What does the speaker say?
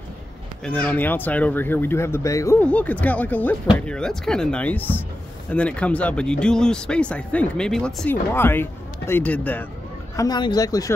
And then on the outside over here, we do have the bay. Ooh, look, it's got like a lip right here. That's kind of nice. And then it comes up, but you do lose space, I think. Maybe let's see why they did that. I'm not exactly sure.